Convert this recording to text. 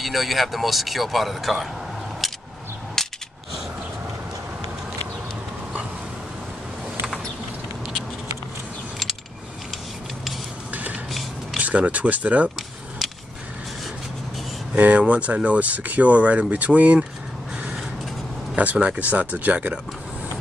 You know you have the most secure part of the car. Just gonna twist it up. And once I know it's secure right in between, that's when I can start to jack it up.